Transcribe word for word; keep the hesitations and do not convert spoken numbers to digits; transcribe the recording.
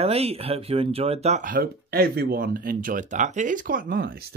Ellie, hope you enjoyed that. Hope everyone enjoyed that. It is quite nice.